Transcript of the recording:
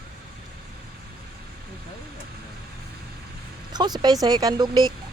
เขาสิไปไสกันดุกดิก